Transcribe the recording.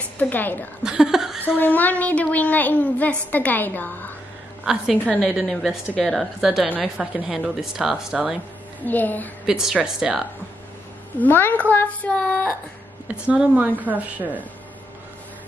Investigator. So we might need to ring an investigator. I think I need an investigator because I don't know if I can handle this task, darling. Yeah. Bit stressed out. Minecraft shirt. It's not a Minecraft shirt.